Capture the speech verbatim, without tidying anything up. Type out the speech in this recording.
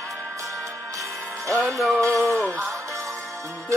I know.